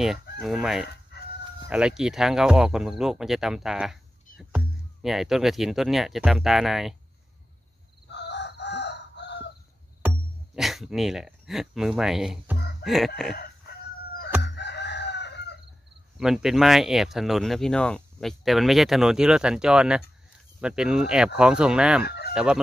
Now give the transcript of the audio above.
นี่มือใหม่ อะไรกี่ทางเขาออกก่อนมึงลูกมันจะตำตา เนี่ยไอ้ต้นกระถินต้นเนี่ยจะตำตานาย นี่แหละ มือใหม่ มันเป็นไม้แอบถนนนะพี่น้องแต่มันไม่ใช่ถนนที่รถสัญจรนะ มันเป็นแอบของส่งน้ำแต่ว่ามัน